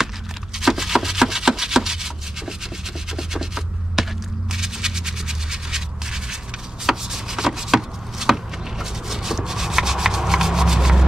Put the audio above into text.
(no speech)